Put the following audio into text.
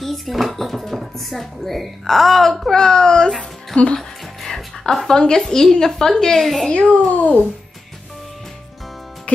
He's gonna eat the suckler. Oh, gross! A fungus eating a fungus. Ew.